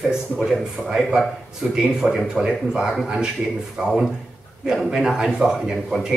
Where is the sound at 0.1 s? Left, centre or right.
Centre.